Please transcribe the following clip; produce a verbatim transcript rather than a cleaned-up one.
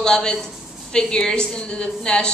Beloved figures in the national.